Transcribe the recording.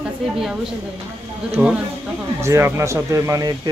কাছে বিয়া বসে যাবে যদি তো মনের মতো হয়, পছন্দ যে আপনার হয়। সাথে মানে।